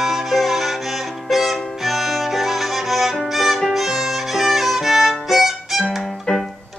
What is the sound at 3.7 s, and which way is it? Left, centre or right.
Violin, centre.